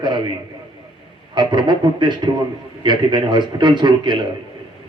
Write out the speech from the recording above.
करावी हा प्रमुख उद्देश ठेवून या ठिकाणी हॉस्पिटल सुरू केलं.